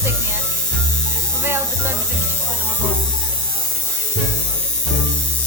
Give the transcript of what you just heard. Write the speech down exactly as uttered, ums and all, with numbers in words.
Tekneye. Bu beyazlıklar bizim küçük sırrımız olsun.